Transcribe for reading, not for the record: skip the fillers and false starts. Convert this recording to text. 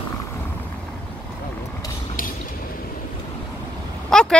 Okei.